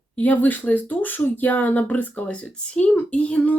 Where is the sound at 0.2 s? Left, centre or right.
Left.